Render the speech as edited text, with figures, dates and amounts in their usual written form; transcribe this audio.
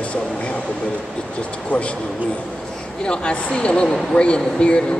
Something happen, but it's just a question of when. You know, I see a little gray in the beard and a